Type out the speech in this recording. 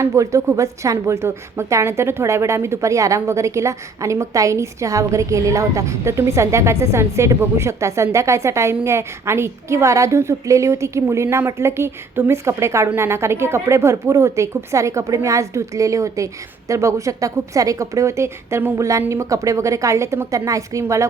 बोलतो, खूपच छान बोलतो. मग त्यानंतर थोडा वेळ आम्ही दुपारी आराम वगैरे केला आणि मग ताईनीच चहा वगैरे केलेला होता. तर तुम्ही संध्याकाळचा सनसेट बघू शकता. संध्याकाळचा टायमिंग आहे आणि इतकी वाराधून सुटलेली होती की मुलींना म्हटलं की तुम्हीच कपडे काढून आणा, कारण की कपडे भरपूर होते. खूप सारे कपडे मी आज धुतलेले होते. तर बघू शकता, खूप सारे कपडे होते. तर मग मुलांनी मग कपडे वगैरे काढले, तर मग त्यांना आईस्क्रीमवाला.